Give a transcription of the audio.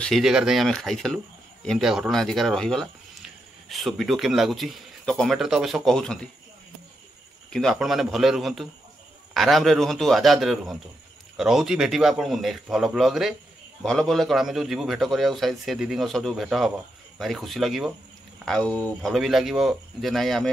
ସେଇ ଜାଗାରେ ଯାଇ ଆମେ ଖାଇଥିଲୁ। ଏମିତିଆ ଘଟଣା ଆଜିକାର ରହିଗଲା। ସୋ ଭିଡ଼ିଓ କେମିତି ଲାଗୁଛି ତ କମେଣ୍ଟରେ ତ ଅବଶ୍ୟ କହୁଛନ୍ତି, କିନ୍ତୁ ଆପଣମାନେ ଭଲରେ ରୁହନ୍ତୁ, ଆରାମରେ ରୁହନ୍ତୁ, ଆଜାଦରେ ରୁହନ୍ତୁ। ରହୁଛି, ଭେଟିବା ଆପଣଙ୍କୁ ନେକ୍ସଟ ଭଲ ବ୍ଲଗ୍ରେ। ଭଲ ବୋଲେ କ'ଣ, ଆମେ ଯେଉଁ ଯିବୁ ଭେଟ କରିବାକୁ, ସେ ଦିଦିଙ୍କ ସହ ଯେଉଁ ଭେଟ ହେବ ଭାରି ଖୁସି ଲାଗିବ ଆଉ ଭଲ ବି ଲାଗିବ ଯେ ନାଇଁ ଆମେ।